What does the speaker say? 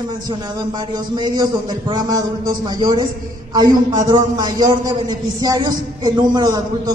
Mencionado en varios medios donde el programa de adultos mayores hay un padrón mayor de beneficiarios que el número de adultos.